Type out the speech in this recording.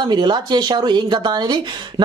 మీరు ఎలా చేశారు, ఏం కథ అనేది.